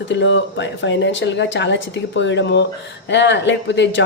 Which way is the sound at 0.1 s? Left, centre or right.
Left.